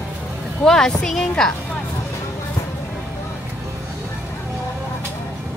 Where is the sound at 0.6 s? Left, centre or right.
Centre.